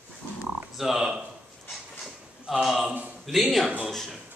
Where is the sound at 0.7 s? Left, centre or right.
Centre.